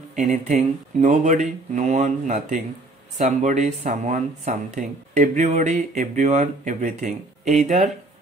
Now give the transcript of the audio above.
anything, nobody, no one, nothing, somebody, someone, something, everybody, everyone, everything, either.